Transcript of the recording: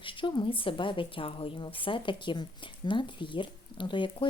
Якщо ми себе витягуємо все-таки на двір, до якої